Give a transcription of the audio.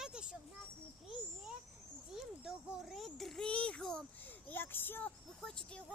Знаєте, що в нас в Дніпрі є дім до гори Дригом. Якщо ви хочете його